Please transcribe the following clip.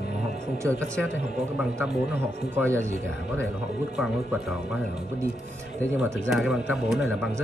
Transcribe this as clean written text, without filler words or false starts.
Họ không chơi cassette, họ có cái băng tape 4 họ không coi ra gì cả, có thể là họ vứt quang vứt quật, họ có thể họ vứt đi. Thế nhưng mà thực ra cái băng tape 4 này là băng rất.